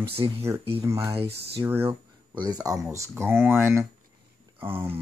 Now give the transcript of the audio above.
I'm sitting here eating my cereal. Well, it's almost gone.